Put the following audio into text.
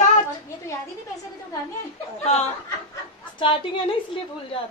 और ये तो याद ही नहीं, पैसे भी तो गाने हैं। हाँ, स्टार्टिंग है ना, इसलिए भूल जाते।